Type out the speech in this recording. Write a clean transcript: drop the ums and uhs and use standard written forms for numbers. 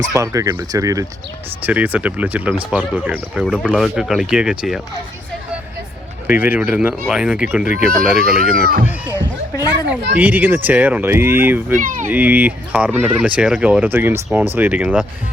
പാർക്കൊക്കെ ഉണ്ട്, ചെറിയ സെറ്റപ്പിലെ ചിൽഡ്രൻസ് പാർക്കൊക്കെ ഉണ്ട്. അപ്പോൾ ഇവിടെ പിള്ളേർക്ക് കളിക്കുകയൊക്കെ ചെയ്യാം. അപ്പോൾ ഇവരിവിടെ ഇരുന്ന് വായി നോക്കിക്കൊണ്ടിരിക്കുക പിള്ളേർ കളിക്കുന്നൊക്കെ. ഈ ഇരിക്കുന്ന ചെയറുണ്ടല്ലോ, ഈ ഹാർബറിന്റെ അടുത്തുള്ള ചെയറൊക്കെ ഓരോരുത്തർക്കും സ്പോൺസർ ചെയ്തിരിക്കുന്നതാണ്.